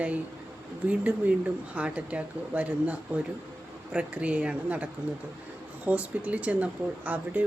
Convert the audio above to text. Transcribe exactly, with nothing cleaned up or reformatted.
വീണ്ടും വീണ്ടും heart attack വരുന്ന ഒരു പ്രക്രിയയാണ് നടക്കുന്നത്. ഹോസ്പിറ്റലിൽ ചെന്നപ്പോൾ അവിടെ.